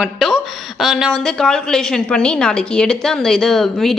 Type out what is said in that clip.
மட்டும் நான் வந்து கால்குலேஷன் பண்ணி நாளைக்கு எடுத்து அந்த இதை வீடியோ.